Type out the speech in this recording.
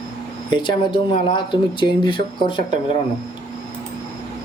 याच्यामध्ये तुम्हाला तुम्ही चेंज बी करू शकता मित्रांनो.